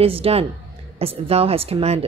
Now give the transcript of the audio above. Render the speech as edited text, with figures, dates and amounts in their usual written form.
Is done as thou hast commanded.